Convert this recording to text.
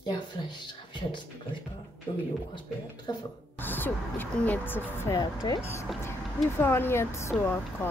Ja, vielleicht habe ich halt das Glück, dass ich ein paar Yu-Gi-Oh! Cosplayer treffe. So, ich bin jetzt fertig. Wir fahren jetzt zur